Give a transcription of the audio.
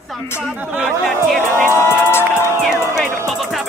No es la tierra de Zapata, está mintiendo, pero todos saben.